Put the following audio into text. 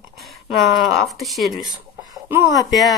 на автосервис. Ну, опять.